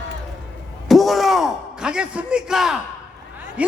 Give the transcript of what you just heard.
북으로 가겠습니까?